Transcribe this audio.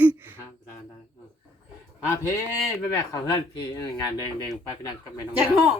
มาพี่แม่แม่เขาเพื่อนพี่งานแดงๆไปพี่น้องกับแม่น้อง จักห้อง